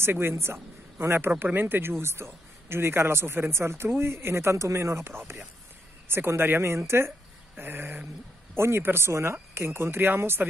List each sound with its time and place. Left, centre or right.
0.0 s a man's voice: right
7.5 s a sound: right
8.5 s a man's voice: right